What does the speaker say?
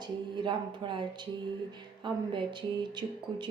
रामफळाची, आंब्याची, चिक्कूची.